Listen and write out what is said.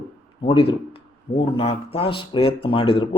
ನೋಡಿದರು, 3-4 ತಾಸು ಪ್ರಯತ್ನ ಮಾಡಿದರು.